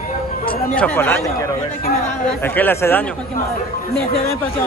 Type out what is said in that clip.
Chocolate quiero ver. Es que le hace daño. Me hace daño porque